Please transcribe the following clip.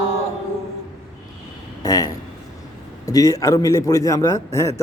হ্যাঁ, যদি আরও মিলে পড়ে যাই আমরা, হ্যাঁ।